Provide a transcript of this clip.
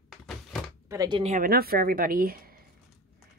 But I didn't have enough for everybody.